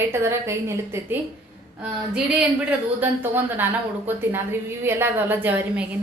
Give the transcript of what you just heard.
Light ಅದರ ಕೈ ನಿಲುಕ್ತೈತಿ. ಜೀಡಿ ಏನು ಬಿಡ್ರಿ, ಅದು ಉದ್ದಂತ ತೊಗೊಂಡು ನಾನು ಹುಡ್ಕೋತೀನಿ. ಅಂದ್ರೆ ಇವು ಎಲ್ಲ ಅದಾವಲ್ಲ ಜವಾರಿ ಮ್ಯಾಗಿನ.